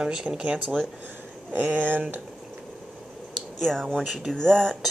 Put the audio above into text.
I'm just going to cancel it, and yeah, once you do that,